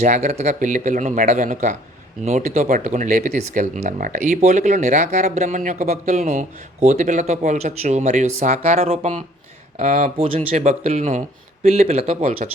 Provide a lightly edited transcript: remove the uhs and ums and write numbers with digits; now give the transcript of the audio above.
జాగ్రత్తగా పిల్లి పిల్లను మెడ వెనుక నోటితో పట్టుకుని లేపి తీసుకెళ్తుంది అనమాట. ఈ పోలికలో నిరాకార బ్రహ్మం యొక్క భక్తులను కోతి పిల్లతో పోల్చొచ్చు, మరియు సాకార రూపం పూజించే భక్తులను పిల్లి పిల్లతో పోల్చొచ్చు.